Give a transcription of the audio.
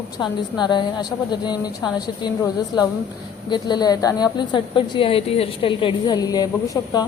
खूप छान दिसणार आहे. अशा पद्धतीने मी छान असे 3 रोजेस लावून घेतलेले आहेत आणि आपली झटपट जी आहे ती हेअरस्टाईल रेडी झालेली आहे. बघू शकता.